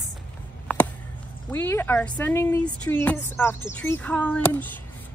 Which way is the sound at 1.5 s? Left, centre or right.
Centre.